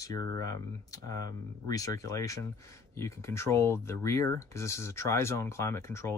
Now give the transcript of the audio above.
Your recirculation. You can control the rear, because this is a trizone climate control.